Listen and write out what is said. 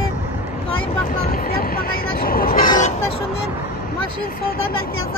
Doim boshlaringiz yapmag'aylar, shu qo'shnilarda shunday mashin savdo markazi.